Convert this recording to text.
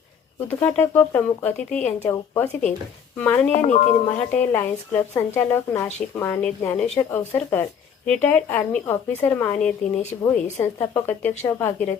उद्घाटक व प्रमुख अतिथी यांच्या उपस्थितीत माननीय नितीन मराठे, लायन्स क्लब संचालक, नाशिक, माननीय ज्ञानेश्वर अवसरकर, retired army officer, माननीय दिनेश भोई, संस्थापक अध्यक्ष, भागीरथी.